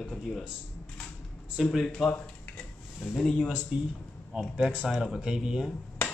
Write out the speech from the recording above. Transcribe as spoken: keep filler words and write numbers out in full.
Computers. Simply plug the mini U S B on back side of a K V M.